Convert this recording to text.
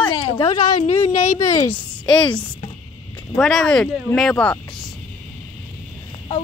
Those are our new neighbors. Is whatever mailbox.